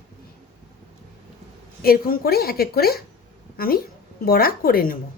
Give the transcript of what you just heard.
এরকম করে এক এক করে আমি বড়া করে নেব।